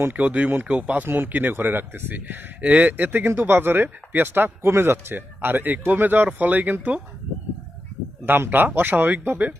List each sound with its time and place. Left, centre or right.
0.1 s speech: right
1.0 s speech: right
8.2 s speech: right